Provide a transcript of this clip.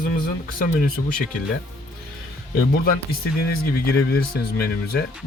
Cihazımızın kısa menüsü bu şekilde. Buradan istediğiniz gibi girebilirsiniz menümüze.